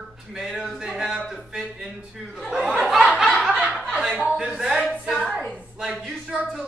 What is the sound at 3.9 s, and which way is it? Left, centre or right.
Chuckle, centre.